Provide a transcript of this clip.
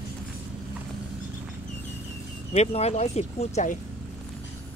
เว็บน้อย110คู่ใจ